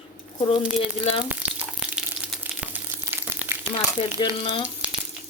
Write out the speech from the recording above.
ফোড়ন দিয়ে দিলাম মাছের জন্য।